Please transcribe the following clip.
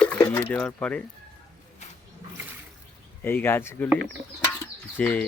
দিয়ে দেওয়ার পরে এই গাছগুলির যে